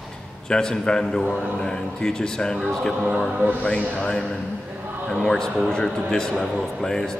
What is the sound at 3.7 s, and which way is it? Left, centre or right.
Speech, left.